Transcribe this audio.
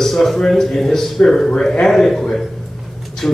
Sufferings in his spirit were adequate to